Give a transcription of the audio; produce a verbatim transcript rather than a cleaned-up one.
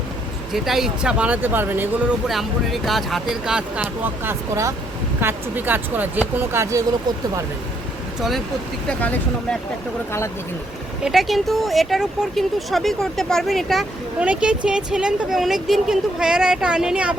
যেটা ইচ্ছা বানাতে পারবেন। এগুলোর উপর এমব্রয়ডারি কাজ, হাতের কাজ, কাটওয়ার্ক কাজ করা, কারচুপি কাজ করা, যে কোনো কাজে এগুলো করতে পারবেন। চলেন, প্রত্যেকটা কালেকশন আমরা একটা একটা করে কালার দেখে নিই। এটা কিন্তু এটার উপর কিন্তু সবই করতে পারবেন। এটা অনেকেই চেয়েছিলেন, তবে অনেক দিন কিন্তু ভাইয়ারা এটা আনেনি। আবার।